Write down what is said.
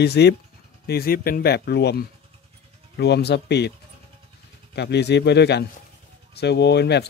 Receive เป็นแบบรวม speed กับ receive ไว้ด้วยกัน Servo เป็นแบบ